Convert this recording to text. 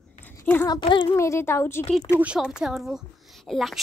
यहाँ पर मेरे ताऊ जी की 2 शॉप्स है और वो।